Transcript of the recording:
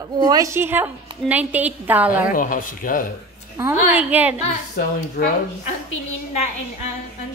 Why she have $98? I don't know how she got it. Oh my God. She's selling drugs. Auntie Linda and